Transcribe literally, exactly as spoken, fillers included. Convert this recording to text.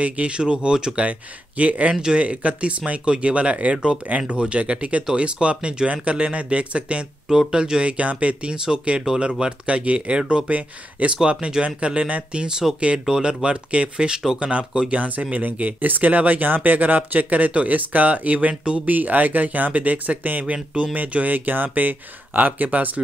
ये शुरू हो चुका है। ये एंड जो है इकतीस मई को ये वाला air drop and हो जाएगा, ठीक है। तो इसको आपने ज्वाइन कर लेना है। देख सकते हैं टोटल जो है यहाँ पे तीन सौ के डॉलर वर्थ का ये एयर ड्रॉप है, इसको आपने ज्वाइन कर लेना है। तीन सौ के डॉलर वर्थ के फिश टोकन आपको यहाँ से मिलेंगे। इसके अलावा यहाँ पे अगर आप चेक करें तो इसका इवेंट टू भी आएगा। यहाँ पे देख सकते हैं इवेंट टू में जो है यहाँ पे आपके पास।